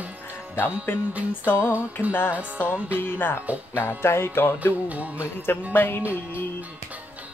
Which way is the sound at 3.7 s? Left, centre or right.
Left.